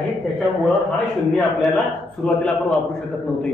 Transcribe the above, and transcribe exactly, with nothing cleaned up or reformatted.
त्याच्यामुळं हा शून्य आपल्याला सुरुवातीला आपण वापरू शकत नव्हतो.